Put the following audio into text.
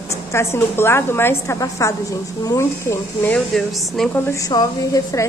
Tá assim nublado, mas tá abafado, gente. Muito quente, meu Deus. Nem quando chove refresca.